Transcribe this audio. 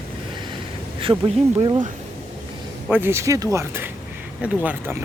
Щоб їм було водички. Едуард. Едуард там.